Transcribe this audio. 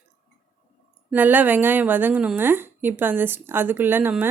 நல்லா வெங்காயம் வதங்கணுங்க. இப்போ அதுக்குள்ளே நம்ம